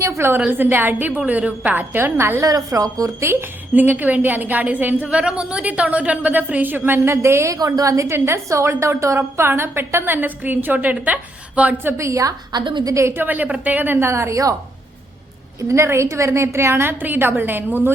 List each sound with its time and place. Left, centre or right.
0.2 s a woman's voice: right
2.5 s a woman's voice: right
3.8 s a woman's voice: right
7.5 s a woman's voice: right
7.9 s a woman's voice: right; by 11.8 s centre
11.9 s a woman's voice: right
12.5 s a woman's voice: right
12.9 s a woman's voice: right
13.1 s a woman's voice: right
14.1 s a woman's voice: right
15.7 s a woman's voice: right
17.0 s a woman's voice: right